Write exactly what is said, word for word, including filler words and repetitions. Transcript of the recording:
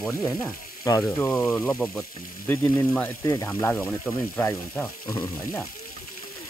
भोलि होइन, हजुर। त्यो लगभग दुई तिन दिनमा यति घाम लाग्यो भने त्यो पनि ड्राई हुन्छ होइन।